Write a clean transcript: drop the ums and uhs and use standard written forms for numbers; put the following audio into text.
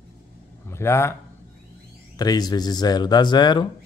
Vamos lá. 3 vezes 0 dá 0.